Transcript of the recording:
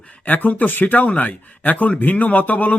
এখন তো সেটাও নাই। এখন ভিন্ন মতাবলম্বী।